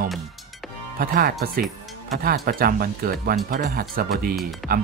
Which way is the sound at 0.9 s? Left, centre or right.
Right.